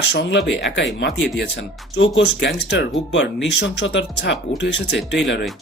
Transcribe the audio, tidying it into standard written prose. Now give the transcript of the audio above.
সংলাপে একাই মাতিয়ে দিয়েছেন। চৌকস গ্যাংস্টার হুব্বার নৃশংসতার ছাপ উঠে এসেছে ট্রেইলারে।